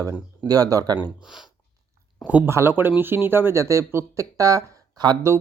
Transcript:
দেওয়ার দরকার নেই। খুব ভালো করে মিশিয়ে নিতে হবে যাতে প্রত্যেকটা খাদ্য।